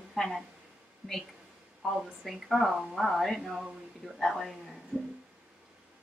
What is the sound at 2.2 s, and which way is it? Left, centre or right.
Speech, centre.